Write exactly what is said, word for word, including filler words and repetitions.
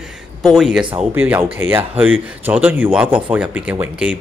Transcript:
波爾嘅手錶，尤其啊去佐敦裕華國貨入邊嘅榮記。